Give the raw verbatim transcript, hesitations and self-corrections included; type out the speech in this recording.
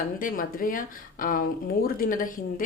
ತಂದೆ ಮದುವೆಯ ಮೂರು ದಿನದ ಹಿಂದೆ.